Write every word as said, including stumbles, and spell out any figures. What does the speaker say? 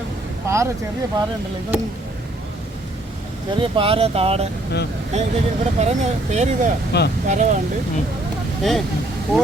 പാറ, ചെറിയ പാറ ഉണ്ടല്ലോ, ഇതൊന്നും ചെറിയ പാറ, താട്. ഏ, ഇതൊക്കെ ഇവിടെ പറയുന്ന പേരിതാ. ആ. വരവുണ്ട്. ഉം. ഏ.